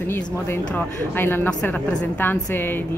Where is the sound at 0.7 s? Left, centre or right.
Left.